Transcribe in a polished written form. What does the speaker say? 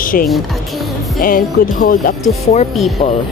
And could hold up to 4 people.